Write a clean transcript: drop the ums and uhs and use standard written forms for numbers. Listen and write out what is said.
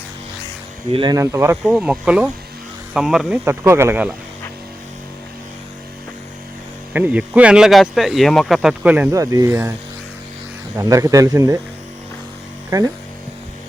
వీలైనంత వరకు మొక్కలు సమ్మర్ని తట్టుకోగలగాల. కానీ ఎక్కువ ఎండలు కాస్తే ఏ మొక్క తట్టుకోలేదు, అది అందరికీ తెలిసిందే. కానీ.